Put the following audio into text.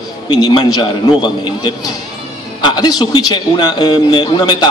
Quindi mangiare nuovamente. Ah, adesso qui c'è una metafora.